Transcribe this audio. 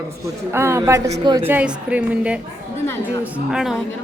ആ butter scotch ഐസ്ക്രീമിന്റെ juice ആണോ?